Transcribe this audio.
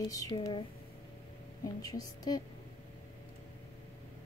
Case you're interested.